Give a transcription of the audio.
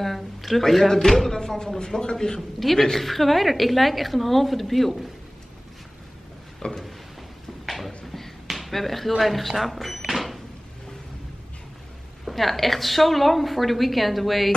terug. Maar je hebt de beelden daarvan van de vlog, heb je Die heb ik verwijderd. Ik lijk echt een halve debiel. Oké. We hebben echt heel weinig geslapen. Ja, echt zo lang voor de weekend away.